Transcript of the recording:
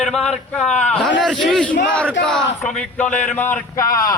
মার্কা, ধানের শীষ মার্কা, শ্রমিক দলের মার্কা।